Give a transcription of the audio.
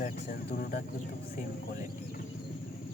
ব্যাটসেন দুটোটা কিন্তু same quality.